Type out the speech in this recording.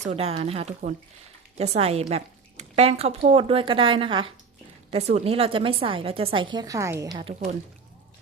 โซดานะคะ ทุกคน จะใส่แบบแป้งข้าวโพดด้วยก็ได้นะคะ แต่สูตรนี้เราจะไม่ใส่เราจะใส่แค่ไข่ค่ะ ทุกคน